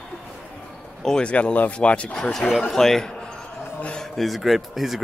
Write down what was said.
Always got to love watching Kurt Hewitt play. He's a great.